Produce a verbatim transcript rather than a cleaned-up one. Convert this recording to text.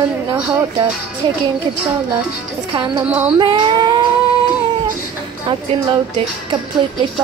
No hold up, taking control of this kind of moment. I can load it completely.